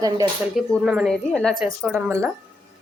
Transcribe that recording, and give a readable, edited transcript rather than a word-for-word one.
అండి అసలుకి పూర్ణం అనేది ఎలా చేసుకోవడం వల్ల.